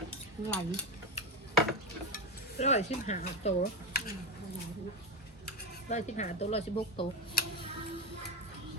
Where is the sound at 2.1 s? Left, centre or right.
Left.